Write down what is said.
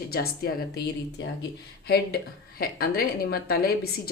ಜಾಸ್ತಿ ಆಗುತ್ತೆ. ಈ ರೀತಿಯಾಗಿ ಹೆಡ್ ಅಂದರೆ ನಿಮ್ಮ ತಲೆ ಬಿಸಿ.